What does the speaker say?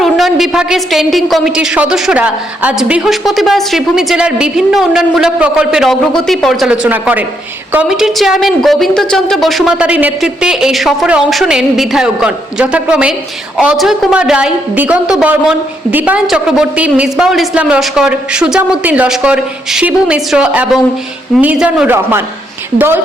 উন্নয়ন বিভাগের স্ট্যান্ডিং কমিটির সদস্যরা আজ বৃহস্পতিবার শ্রীভূমি জেলার বিভিন্ন উন্নয়নমূলক প্রকল্পের অগ্রগতি পর্যালোচনা করেন। কমিটির চেয়ারম্যান গোবিন্দচন্দ্র বসুমাতারির নেতৃত্বে এই সফরে অংশ নেন বিধায়কগণ, যথাক্রমে অজয় কুমার রায়, দিগন্ত বর্মন, দীপায়ন চক্রবর্তী, মিসবাউল ইসলাম লস্কর, সুজামুদ্দিন লস্কর, শিবু মিশ্র এবং মিজানুর রহমান। দল।